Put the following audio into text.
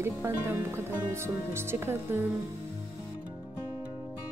Benden bu kadar olsun. Hoşçakalın.